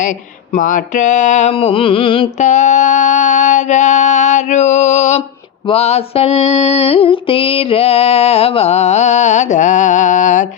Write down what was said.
மாற்றமும் தாராரோ வாசல் திறவாதார்.